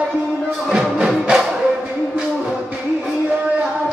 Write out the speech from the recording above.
বিননি।